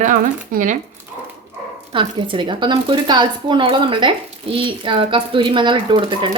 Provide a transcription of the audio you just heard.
ആണ് ഇങ്ങനെ ആക്കി വെച്ചെടുക്കുക. അപ്പോൾ നമുക്കൊരു 1/4 സ്പൂണോളം നമ്മളുടെ ഈ കസ്തൂരി മഞ്ഞൾ ഇട്ട് കൊടുത്തിട്ടുണ്ട്.